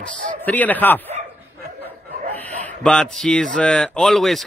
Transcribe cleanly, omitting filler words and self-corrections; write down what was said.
3.5. But he's always.